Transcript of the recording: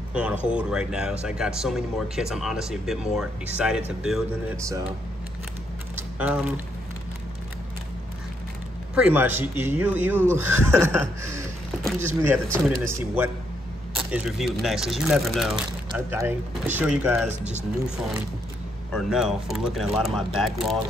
on hold right now. So I got so many more kits. I'm honestly a bit more excited to build in it. So, pretty much you just really have to tune in to see what is reviewed next, because you never know. I assure you guys just knew from or know from looking at a lot of my backlog.